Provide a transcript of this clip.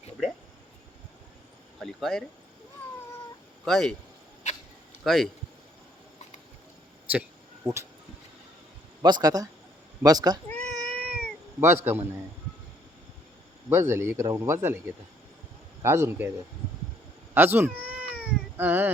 बाबड्या, खाली काय रे? काय काय? चल उठ. बस का आता? बस का? बस का म्हणे. बस झाली, एक राऊंड बस झाले की आता. का अजून काय तर? अजून?